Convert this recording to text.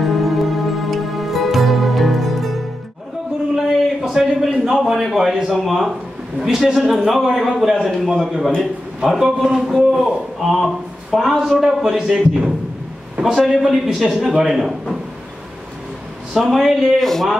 हर्क गुरुङलाई कसैले पनि नभनेको अहिलेसम्म विश्लेषण नगरेको कुरा चाहिँ मतलब के भने हर्क गुरुङको पाँचवटा परिचय थियो, कसैले पनि विश्लेषण गरेन। समयले उहाँ।